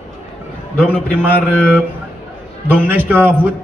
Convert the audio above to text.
Domnul primar, Domneștiul a avut